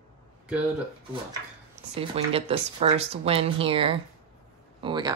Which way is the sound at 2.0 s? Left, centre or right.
Centre.